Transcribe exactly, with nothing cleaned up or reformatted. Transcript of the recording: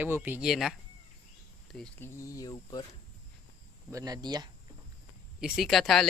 वो भीगे ना, तो इसलिए ये ऊपर बना दिया। इसी का था।